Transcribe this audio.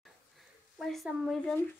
For some reason.